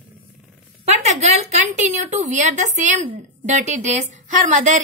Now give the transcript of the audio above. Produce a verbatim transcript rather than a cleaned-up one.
But the girl continued to wear the same dirty dress. Her mother.